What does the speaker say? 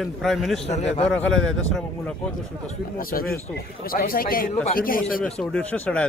Prime Minister دی، دا راغلی دی، ده سره مو ملاقات وشو، تصویر مو ورسره واخیستو، ډېر ښه سړی.